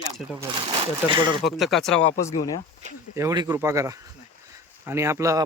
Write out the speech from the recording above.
चटरपटर फक्त कचरा वापस घेऊन या, एवढी कृपा करा. आणि आपला.